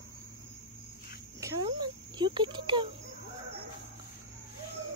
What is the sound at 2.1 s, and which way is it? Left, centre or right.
Insect, centre.